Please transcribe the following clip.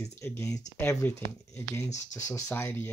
Against everything, against the society.